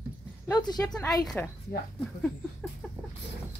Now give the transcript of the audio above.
Lotus, je hebt een eigen. Ja, precies.